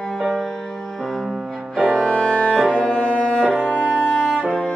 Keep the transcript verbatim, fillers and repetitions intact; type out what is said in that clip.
(no speech)